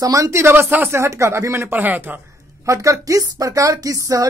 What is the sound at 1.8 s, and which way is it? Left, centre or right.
Speech, right.